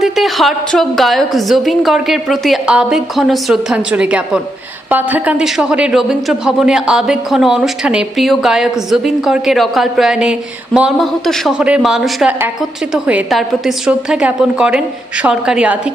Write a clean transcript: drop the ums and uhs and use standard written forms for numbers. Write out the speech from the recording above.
Heartthrob গায়ক জুবিন গর্গের প্রতি আবেগঘন শ্রদ্ধাঞ্জলি জ্ঞাপন। পাথারকান্দি শহরের রবীন্দ্র ভবনে আবেগঘন অনুষ্ঠানে প্রিয় গায়ক জুবিন গর্গের অকাল প্রয়াণে মর্মাহত শহরের মানুষরা একত্রিত হয়ে তার প্রতি শ্রদ্ধা জ্ঞাপন করেন। সরকারি।